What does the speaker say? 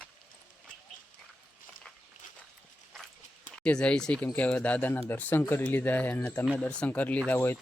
જાય છે, કેમ કે હવે દાદાના દર્શન કરી લીધા છે અને તમે દર્શન કરી લીધા હોય.